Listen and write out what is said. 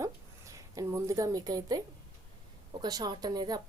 And ముందుగా మీకైతే ఒక షార్ట్ అనేది.